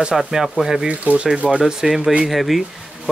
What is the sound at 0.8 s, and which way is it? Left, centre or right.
Speech, right.